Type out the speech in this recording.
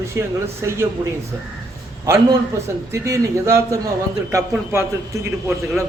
விஷயங்களை செய்ய முடியும் sir. Unknown person திடீர்னு யதார்த்தமாக வந்து டப்புன்னு பார்த்து தூக்கிட்டு போகிறதுக்கெல்லாம்.